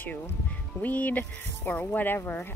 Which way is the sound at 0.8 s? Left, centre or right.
Centre.